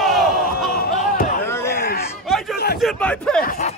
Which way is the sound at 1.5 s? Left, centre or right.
Centre.